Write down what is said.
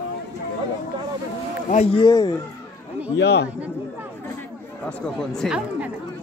आइए। या। कसको फोन चाहिँ?